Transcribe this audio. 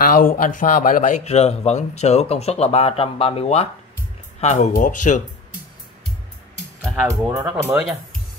AU Alpha 707XR vẫn sở hữu công suất là 330W, hai hồi gỗ ốp sườn. Hai hồi gỗ nó rất là mới nha.